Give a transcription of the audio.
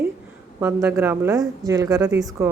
100 గ్రాముల జీలకర్ర తీసుకోవాలి.